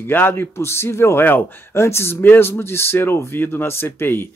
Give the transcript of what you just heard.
E possível réu, antes mesmo de ser ouvido na CPI.